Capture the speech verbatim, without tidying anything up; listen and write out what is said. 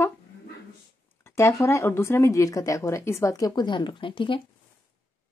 त्याग हो रहा है और दूसरे में जेड का त्याग हो रहा है, इस बात की आपको ध्यान रखना है, ठीक है।